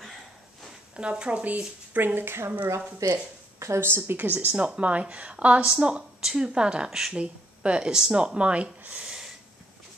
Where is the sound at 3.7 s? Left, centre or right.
Right.